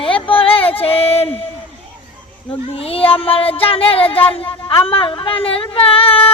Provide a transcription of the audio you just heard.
পড়েছেন। নবী আমার জানের জান, আমার প্রাণের প্রাণ।